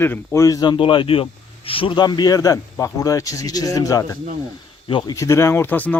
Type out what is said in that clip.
O yüzden dolayı diyorum. Şuradan bir yerden. Bak buraya çizgi çizdim zaten. Yok, iki direğin ortasından.